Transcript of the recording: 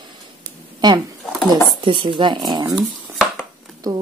M. Yes, this is the M. तो।